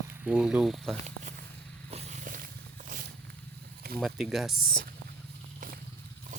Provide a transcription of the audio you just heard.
Yung lupa. Matigas.